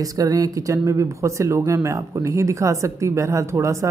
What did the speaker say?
कर रहे हैं। किचन में भी बहुत से लोग हैं, मैं आपको नहीं दिखा सकती। बहरहाल थोड़ा सा।